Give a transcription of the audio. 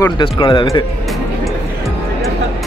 Test করা যাবে।